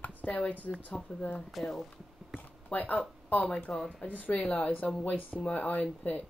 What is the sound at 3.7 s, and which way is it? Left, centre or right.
Speech, centre.